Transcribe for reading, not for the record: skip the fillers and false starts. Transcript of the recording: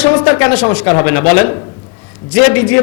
সংস্থার কেন সংস্কার হবে না বলেন? যে ডিজিএফআই।